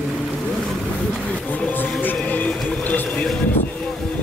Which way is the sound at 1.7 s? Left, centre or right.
Left.